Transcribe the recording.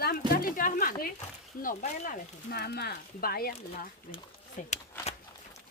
¿Estás limpiada las manos? Sí. No, vaya, lávese. Mamá. Vaya, lávese.